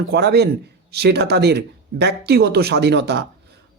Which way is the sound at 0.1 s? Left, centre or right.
Right.